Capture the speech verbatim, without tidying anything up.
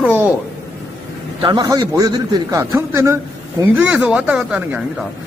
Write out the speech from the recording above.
짤막하게 보여드릴 테니까 청대는 공중에서 왔다 갔다 하는 게 아닙니다.